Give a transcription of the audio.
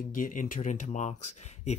Get entered into mocks. If